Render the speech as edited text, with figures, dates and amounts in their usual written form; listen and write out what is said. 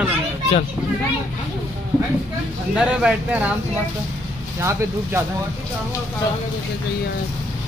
चल अंदर में बैठते हैं आराम से मस्त, यहाँ पे धूप ज्यादा है।